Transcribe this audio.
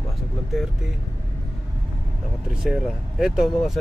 Pasok ng 30. Naka Trisera. Ito mga